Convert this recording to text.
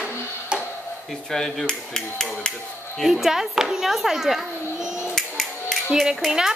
He's trying to do it with me before with this. He does. He knows how to do it. You gonna clean up?